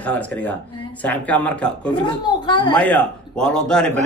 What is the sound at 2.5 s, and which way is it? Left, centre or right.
Speech, centre.